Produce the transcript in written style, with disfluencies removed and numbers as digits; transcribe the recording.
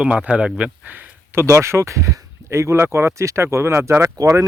মাথায় রাখবেন। তো দর্শক, এইগুলা করার চেষ্টা করবেন। আর যারা করেন।